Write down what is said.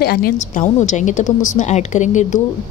onions brown हो जाएंगे तब हम उसमें ऐड करेंगे 2